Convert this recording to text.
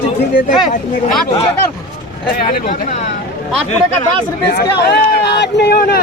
8 पुढे कर, 8 पुढे का 10 रुपये क्या? 8 नहीं होना.